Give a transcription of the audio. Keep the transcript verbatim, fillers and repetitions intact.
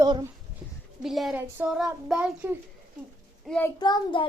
Bilerek. Sonra belki reklam der.